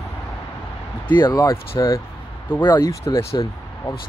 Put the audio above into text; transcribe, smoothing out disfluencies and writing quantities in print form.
My dear life to the way I used to listen. Obviously.